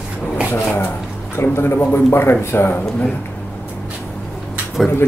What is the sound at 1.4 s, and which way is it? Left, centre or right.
Speech, left.